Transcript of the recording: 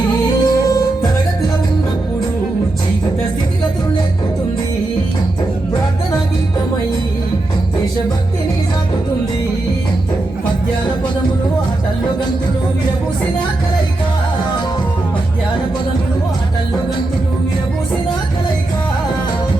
తరగతిలో ఉన్నప్పుడు జీవిత స్థితిగతులు నేర్పుతుంది. ప్రార్థనా గీతమై దేశభక్తిని సాకుతుంది. పద్యాల పదములు, ఆటల్లో గంతులు విరబూసిన కలయిక. పద్యాల పదములు, ఆటల్లో గంతులు విరబూసిన కలయిక.